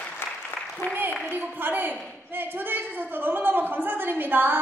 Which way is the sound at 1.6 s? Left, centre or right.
Right.